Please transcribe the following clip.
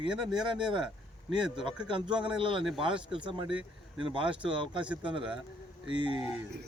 ಏನ ನೇರ ನೇರ ನೀ ರೊಕ್ಕಕ್ಕೆ ಅಂಜುವಂಗನ ಇಲ್ಲಲ್ಲ. ನೀ ಭಾಳಷ್ಟು ಕೆಲಸ ಮಾಡಿ, ನೀನು ಭಾಳಷ್ಟು ಅವಕಾಶ ಇತ್ತಂದ್ರೆ ಈ.